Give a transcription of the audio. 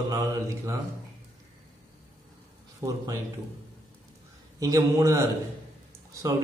4 எழுதிக்கலாம். 4.2. இங்கே 3 தான் இருக்குது. ஸோ.